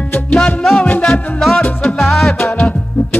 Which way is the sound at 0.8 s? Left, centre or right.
Left.